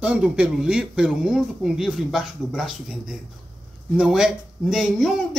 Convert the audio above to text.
Andam pelo mundo com um livro embaixo do braço vendendo. Não é nenhum.